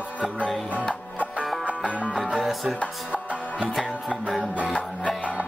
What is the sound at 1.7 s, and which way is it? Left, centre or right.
Music, right.